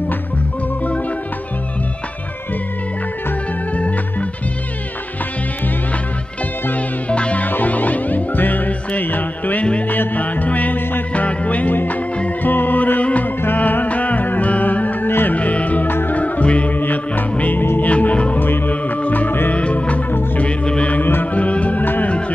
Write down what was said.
တဲ့ဆက်ရတွဲလျက်သာတွဲစခါကွယ်ဟိုရုခါကမောင်နဲ့မေဝေလျက်သာမင်းမျက်နှာဝေလို့ကျူတဲ့ရွှေစပယ်ကိုခုနန်း။